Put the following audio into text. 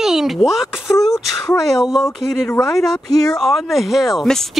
Themed walk-through trail located right up here on the hill.